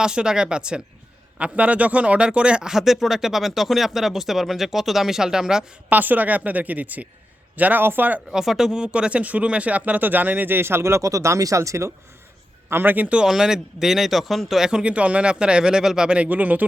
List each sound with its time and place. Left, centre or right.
0.0 s speech: centre
5.9 s speech: right
8.3 s speech: centre; by 11.9 s right
12.8 s speech: right
13.2 s speech: centre; by 16.6 s right